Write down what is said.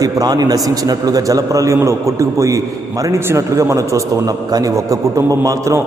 ప్రాణి నశించినట్లుగా జలప్రలయంలో కొట్టుకుపోయి మరణించినట్లుగా మనం చూస్తూ ఉన్నాం. కానీ ఒక్క కుటుంబం మాత్రం.